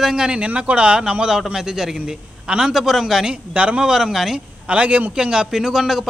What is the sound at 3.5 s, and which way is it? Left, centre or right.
Speech, right.